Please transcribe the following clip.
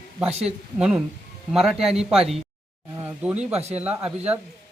भाषेत म्हणून मराठी आणि पाली दोन्ही भाषेला अभिजात.